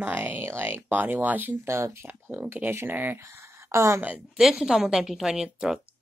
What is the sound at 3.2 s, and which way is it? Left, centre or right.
Speech, right.